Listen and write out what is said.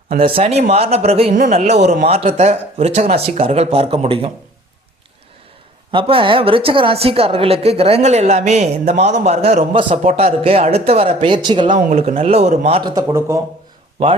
அந்த சனி மாறின பிறகு இன்னும் நல்ல ஒரு மாற்றத்தை விருச்சக ராசிக்காரர்கள் பார்க்க முடியும். அப்போ விருச்சக ராசிக்காரர்களுக்கு கிரகங்கள் எல்லாமே இந்த மாதம் பாருங்க ரொம்ப சப்போர்ட்டாக இருக்குது. அடுத்த வர பயிற்சிகள்லாம் உங்களுக்கு நல்ல ஒரு மாற்றத்தை கொடுக்கும்.